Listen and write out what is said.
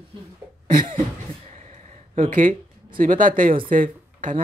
Okay, so you better tell yourself, can.